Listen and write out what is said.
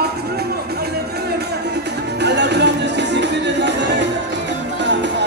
À la gloire de Jésus-Christ de Nazareth.